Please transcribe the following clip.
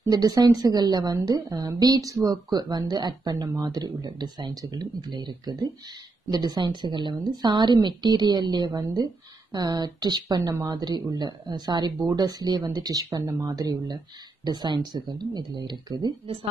இந்த டிசைன்ஸுகளில் வந்து beads work வந்து ஆட் பண்ண மாதிரி உள்ள டிசைன்ஸுகளும் இதில் இருக்குது. இந்த டிசைன்ஸுகளில் வந்து சாரி மெட்டீரியல்லே வந்து ட்ரிஷ் பண்ண மாதிரி உள்ள, சாரி போர்டர்ஸ்லேயே வந்து ட்ரிஷ் பண்ண மாதிரி உள்ள டிசைன்ஸுகளும் இதில் இருக்குது. இந்த